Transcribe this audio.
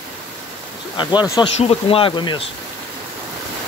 Agora só chuva com água mesmo.